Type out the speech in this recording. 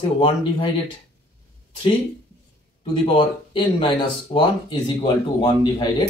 One divided three to the power n minus one is equal to one divided.